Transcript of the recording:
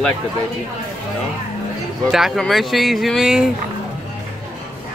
Collector, baby. You know? Documentaries, you mean?